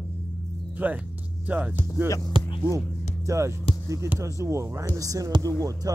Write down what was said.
Play. Touch. Good. Yep. Boom. Touch. Take it towards the wall. Right in the center of the wall. Touch.